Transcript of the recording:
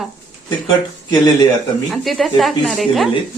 ते कट केलेले आहे आता मी. आणि ते त्यात टाकणार आहे का? केलेले.